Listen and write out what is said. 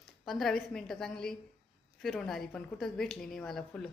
15-20 मिनटं चांगली फिरून आली, पण कुठंच भेटली नाही मला फुलं.